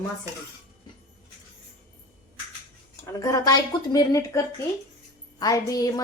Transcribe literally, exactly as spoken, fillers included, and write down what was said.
मासं. आणि घरात आई कोथमीर नीट करते. आई बी.